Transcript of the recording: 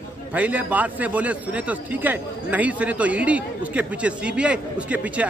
पहले बात से बोले सुने तो ठीक है, नहीं सुने तो ईडी, उसके पीछे सीबीआई, उसके पीछे।